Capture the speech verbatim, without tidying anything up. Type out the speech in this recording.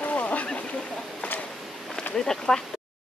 ឬថាខ្វះ។